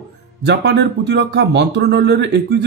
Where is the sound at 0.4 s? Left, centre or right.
Right.